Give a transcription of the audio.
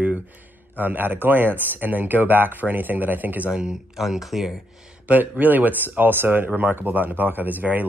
At a glance and then go back for anything that I think is unclear. But really what's also remarkable about Nabokov is very